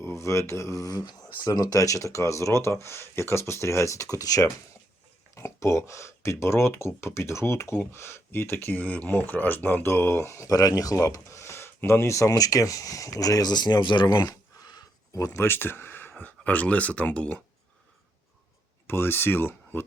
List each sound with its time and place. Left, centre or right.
0.0 s speech: left
1.5 s speech: left
5.3 s speech: left
8.7 s speech: left
9.8 s speech: left
14.1 s a sound: left
15.4 s speech: left
18.9 s speech: left